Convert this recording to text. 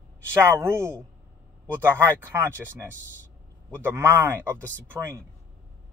Shall rule with the high consciousness, with the mind of the Supreme.